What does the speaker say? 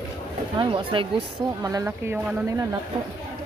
Ay, wasay gusto. Malalaki yung ano nila, lato.